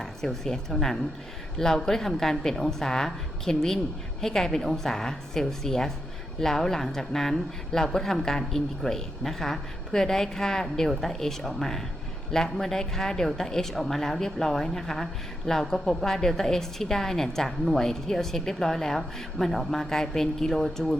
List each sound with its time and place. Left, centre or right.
0.0 s a woman's voice: centre